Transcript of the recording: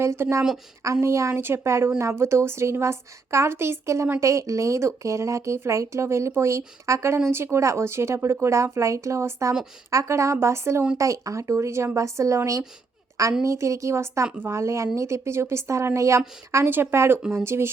వెళ్తున్నాము అన్నయ్య అని చెప్పాడు నవ్వుతూ శ్రీనివాస్. కారు తీసుకెళ్ళమంటే లేదు, కేరళకి ఫ్లైట్లో వెళ్ళిపోయి అక్కడ నుంచి కూడా వచ్చేటప్పుడు కూడా ఫ్లైట్లో వస్తాము. అక్కడ బస్సులు ఉంటాయి, ఆ టూరిజం బస్సుల్లోనే అన్నీ తిరిగి వస్తాం, వాళ్ళే అన్నీ తిప్పి చూపిస్తారన్నయ్య అని చెప్పాడు. మంచి విషయం.